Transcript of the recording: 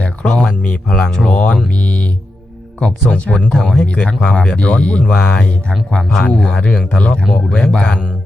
เพราะมันมีพลังร้อน มี ก็ ส่งผลทำให้เกิดความเดือดร้อนวุ่นวาย ทั้งความ ผ่าน ชั่ว หาเรื่องทะเลาะเบาะแว้งกัน